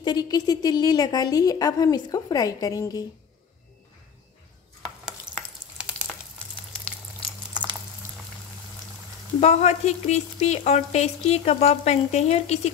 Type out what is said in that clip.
तरीके से तिल्ली लगा ली है। अब हम इसको फ्राई करेंगे। बहुत ही क्रिस्पी और टेस्टी कबाब बनते हैं और किसी